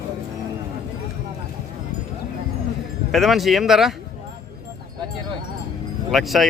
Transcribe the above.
పెద్ద మనిషి ఏం ధర? 1,20,000.